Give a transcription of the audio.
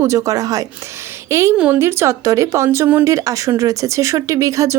পুজো করা হয়। এই মন্দির চত্বরে পঞ্চমুণ্ডির আসন রয়েছে। 66 বিঘা।